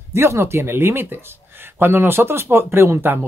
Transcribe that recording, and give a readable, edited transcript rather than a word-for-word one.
Dios no tiene límites. Cuando nosotros preguntamos,